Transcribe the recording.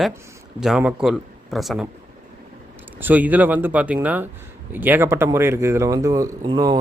ஜாமக்கோல் பிரசனம். ஸோ இதில் வந்து பார்த்திங்கன்னா ஏகப்பட்ட முறை இருக்குது. இதில் வந்து இன்னும்